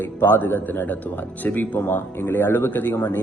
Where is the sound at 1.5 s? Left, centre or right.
Left.